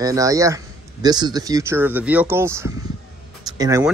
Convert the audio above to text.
And yeah, this is the future of the vehicles. And I wonder